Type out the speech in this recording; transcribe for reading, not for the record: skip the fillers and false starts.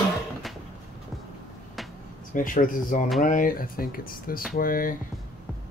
Let's make sure this is on right. I think it's this way.